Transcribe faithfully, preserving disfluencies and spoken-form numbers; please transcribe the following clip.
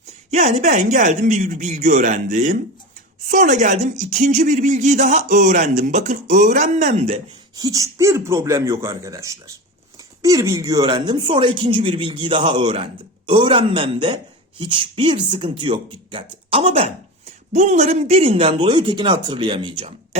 Yani ben geldim bir bilgi öğrendim. Sonra geldim ikinci bir bilgiyi daha öğrendim. Bakın öğrenmemde hiçbir problem yok arkadaşlar. Bir bilgi öğrendim, sonra ikinci bir bilgiyi daha öğrendim. Öğrenmemde hiçbir sıkıntı yok, dikkat. Ama ben bunların birinden dolayı ötekini hatırlayamayacağım.